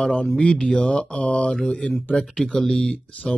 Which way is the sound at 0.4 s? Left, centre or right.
Left.